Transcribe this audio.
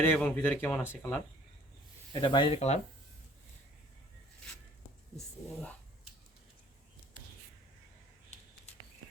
এবং ভিতরে কেমন আছে কালার। এটা বাইরের কালার। বিসমিল্লাহ।